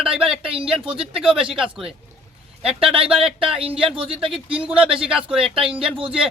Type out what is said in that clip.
Driver একটা Indian ফৌজির থেকেও বেশি কাজ করে। একটা ড্রাইভার একটা ইন্ডিয়ান ফৌজির থেকে 3 গুণা বেশি কাজ করে। একটা ইন্ডিয়ান ফৌজি।